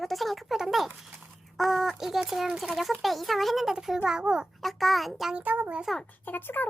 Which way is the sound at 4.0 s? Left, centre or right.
Centre.